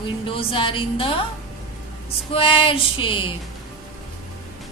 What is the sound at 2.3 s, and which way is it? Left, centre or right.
A woman's voice, centre.